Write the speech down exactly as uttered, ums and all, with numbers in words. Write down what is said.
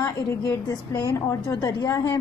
Irrigate this plain. और जो दरिया हैं।